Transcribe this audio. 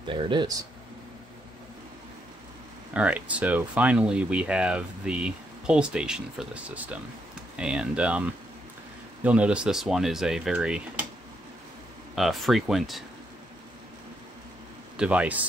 There it is. Alright, so finally we have the pull station for this system. And you'll notice this one is a very frequent device.